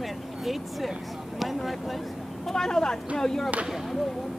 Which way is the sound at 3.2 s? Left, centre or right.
Centre.